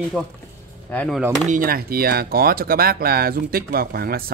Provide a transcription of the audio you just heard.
Thôi. Đấy, nồi lẩu mini như này thì có cho các bác là dung tích vào khoảng là.